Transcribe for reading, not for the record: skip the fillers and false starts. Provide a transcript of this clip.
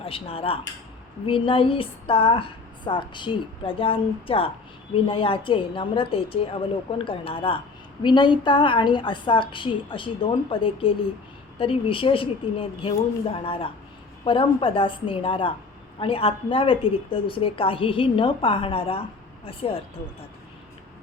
असणारा. विनयितासाक्षी प्रजांच्या विनयाचे, नम्रतेचे अवलोकन करणारा. विनयिता आणि असाक्षी अशी दोन पदे केली तरी विशेष रीतीने घेऊन जाणारा, परमपदास नेणारा आणि आत्म्याव्यतिरिक्त दुसरे काहीही न पाहणारा असे अर्थ होतात.